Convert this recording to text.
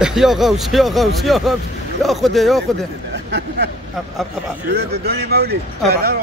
Ya Xews, ya Xews, ya Xews. Ya Xwedê, ya Xwedê.